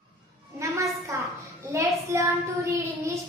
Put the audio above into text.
नमस्कार. Let's learn to read English.